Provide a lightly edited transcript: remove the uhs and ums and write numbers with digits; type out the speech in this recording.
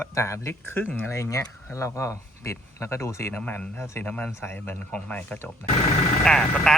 3 ลิตรครึ่งอะไรเงี้ย แล้วเราก็ปิดแล้วก็ดูสีน้ำมัน ถ้าสีน้ำมันใสเหมือนของใหม่ก็จบนะ สตาร์ท